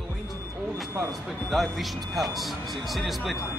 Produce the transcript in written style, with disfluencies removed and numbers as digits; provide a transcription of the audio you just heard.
Into the oldest part of Split, Diocletian's Palace. You see, the city of Split.